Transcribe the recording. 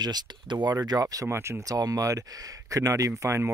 Just the water dropped so much and it's all mud. Could not even find more.